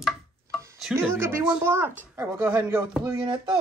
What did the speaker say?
Two Hey, look, a B1 blocked. All right, we'll go ahead and go with the blue unit.